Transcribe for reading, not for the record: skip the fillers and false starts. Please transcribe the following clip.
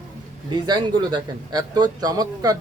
ডিজাইনগুলো দেখেন, এত চমৎকার।